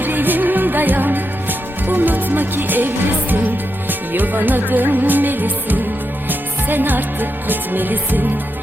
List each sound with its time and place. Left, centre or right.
0.0 s music: right